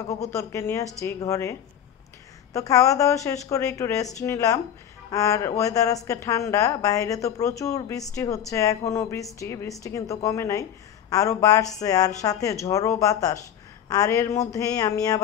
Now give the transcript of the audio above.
কবুতরকে নিয়ে আসছি ঘরে। তো খাওয়া দাওয়া শেষ করে একটু রেস্ট নিলাম। আর ওয়েদার আজকে ঠান্ডা, বাইরে তো প্রচুর বৃষ্টি হচ্ছে, এখনও বৃষ্টি কিন্তু কমে নাই, আরও বাড়ছে, আর সাথে ঝড়ো বাতাস। আর এর মধ্যেই আমি আবার।